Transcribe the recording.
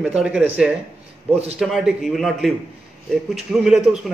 Methodical essay है, बहुत systematic, he will not leave. कुछ क्लू मिले तो उसको।